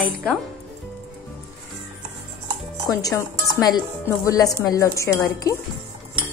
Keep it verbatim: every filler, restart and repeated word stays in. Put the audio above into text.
లైట్గా కొంచెం స్మెల్, నువ్వుల స్మెల్ వచ్చే వరకు.